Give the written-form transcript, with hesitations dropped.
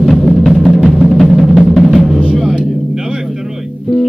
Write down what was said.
Еще один. Давай второй.